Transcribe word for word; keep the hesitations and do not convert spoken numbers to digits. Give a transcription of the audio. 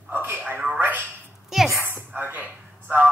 Okay, are you ready? Yes. Yes. Okay. So.